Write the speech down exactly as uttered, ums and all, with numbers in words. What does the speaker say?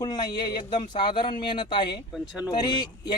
नाहीये, एकदम साधारण मेहनत आहे. तरी.